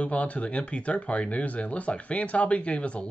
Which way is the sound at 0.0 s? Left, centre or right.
Left.